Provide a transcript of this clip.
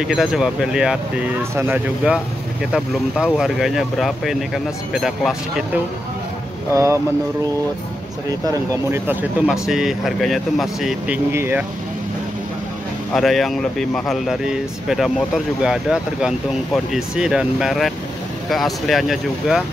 Kita coba lihat di sana juga, kita belum tahu harganya berapa ini karena sepeda klasik itu menurut cerita dan komunitas itu masih harganya itu masih tinggi ya. Ada yang lebih mahal dari sepeda motor juga ada, tergantung kondisi dan merek keasliannya juga.